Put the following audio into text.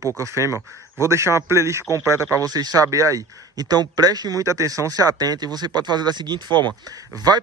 Pouca fêmea. Vou deixar uma playlist completa para vocês saberem aí. Então prestem muita atenção, se atentem. Você pode fazer da seguinte forma: vai